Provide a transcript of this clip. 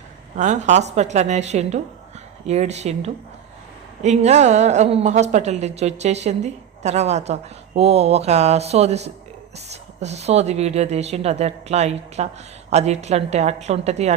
Hospital అనేసిండు, ఏడిచిండు. ఇంకా hospital నుంచి వచ్చేసింది. తర్వాత ఒక సోది సోది వీడియో తీసిండు. అది ఎట్లా ఇట్లా, అది ఇట్లా అంటే అట్లుంటుంది.